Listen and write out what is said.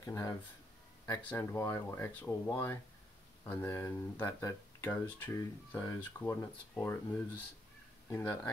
Can have x and y or x or y, and then that goes to those coordinates, or it moves in that.